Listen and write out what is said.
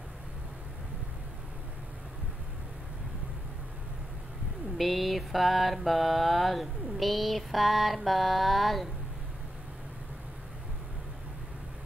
B for ball. B for ball.